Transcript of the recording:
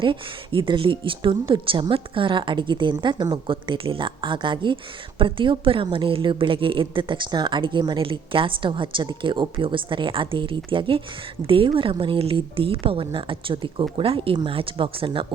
ಇದರಲ್ಲಿ ಇಷ್ಟೊಂದು ಚಮತ್ಕಾರ ಅಡಗಿದೆ ಅಂತ ನಮಗೆ ಗೊತ್ತಿರಲಿಲ್ಲ. ಹಾಗಾಗಿ ಪ್ರತಿಯೊಬ್ಬರ ಮನೆಯಲ್ಲೂ ಬೆಳಗ್ಗೆ ಎದ್ದ ತಕ್ಷಣ ಅಡುಗೆ ಮನೆಯಲ್ಲಿ ಗ್ಯಾಸ್ ಸ್ಟವ್ ಹಚ್ಚೋದಕ್ಕೆ ಉಪಯೋಗಿಸ್ತಾರೆ. ಅದೇ ರೀತಿಯಾಗಿ ದೇವರ ಮನೆಯಲ್ಲಿ ದೀಪವನ್ನು ಹಚ್ಚೋದಕ್ಕೂ ಕೂಡ ಈ ಮ್ಯಾಚ್ ಬಾಕ್ಸನ್ನು.